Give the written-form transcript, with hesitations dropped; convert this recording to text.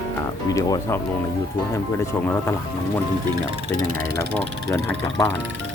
วิดีโอชอบลงใน YouTube ให้เพื่อนได้ชมกันว่าตลาดหนองมนจริงๆเนี่ยเป็นยังไงแล้วก็เดินทางกลับบ้าน